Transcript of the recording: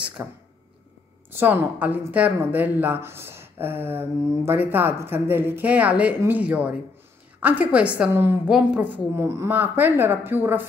Sono all'interno della varietà di candele Ikea le migliori. Anche queste hanno un buon profumo, ma quella era più